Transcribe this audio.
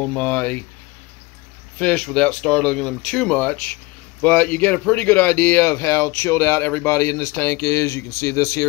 My fish without startling them too much, but you get a pretty good idea of how chilled out everybody in this tank is. You can see this here.